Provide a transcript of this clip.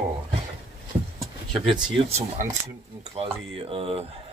Ich habe jetzt hier zum Anzünden quasi